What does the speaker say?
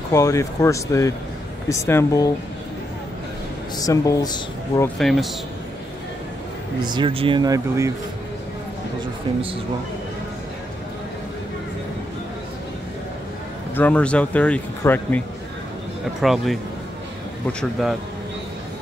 Quality, of course, the Istanbul cymbals, world famous. The Zildjian, I believe, those are famous as well. Drummers out there, you can correct me. I probably butchered that.